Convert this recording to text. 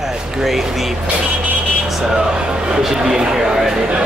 At Great Leap, so they should be in here already.